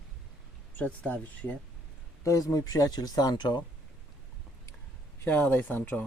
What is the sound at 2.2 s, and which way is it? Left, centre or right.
Speech, left.